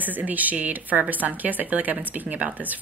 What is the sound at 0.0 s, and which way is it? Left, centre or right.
A woman's voice, right.